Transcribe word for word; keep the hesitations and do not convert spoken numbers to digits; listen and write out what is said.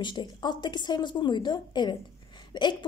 Alttaki sayımız bu muydu? Evet. Ve ek